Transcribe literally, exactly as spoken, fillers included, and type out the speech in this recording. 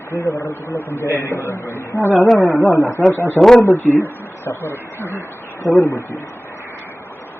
கீழே வர்றதுக்குள்ள கொஞ்சம் அதான் அதான் அதான் சவரப்பட்டி சஃபர். சவரப்பட்டி.